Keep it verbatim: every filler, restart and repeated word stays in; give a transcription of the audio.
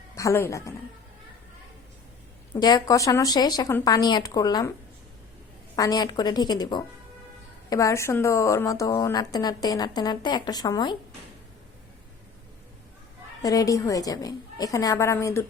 ভালোই লাগে না। যা কষানো শেষ, এখন পানি অ্যাড করলাম। পানি অ্যাড করে ঢেকে দিব। এবার সুন্দর মতো নাড়তে নাড়তে নাড়তে নাড়তে একটা সময় রেডি হয়ে যাবে। এখানে আবার আমি দুটো।